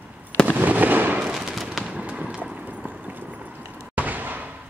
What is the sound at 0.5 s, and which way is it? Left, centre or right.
Fireworks, right.